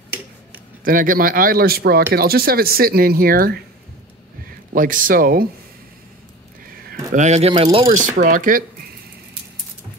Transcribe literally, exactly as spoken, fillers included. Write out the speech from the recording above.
Then I get my idler sprocket. I'll just have it sitting in here like so. Then I gotta get my lower sprocket.